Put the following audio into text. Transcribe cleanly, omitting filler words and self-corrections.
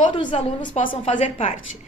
Todos os alunos possam fazer parte.